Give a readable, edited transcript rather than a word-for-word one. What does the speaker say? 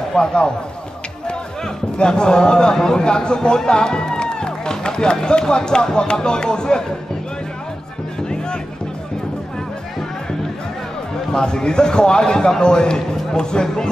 Qua cầu. Điểm số được rút ngắn xuống 4-8. Một điểm rất quan trọng của cặp đôi Bồ Xuyên. Mà xử lý rất khó nhưng cặp đôi Bồ Xuyên cũng.